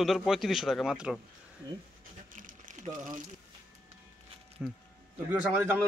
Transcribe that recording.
সুন্দর, 3500 টাকা মাত্র। তো ভিউয়ার্স, আমাদের।